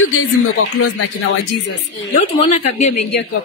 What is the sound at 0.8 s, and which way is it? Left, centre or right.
Speech, left.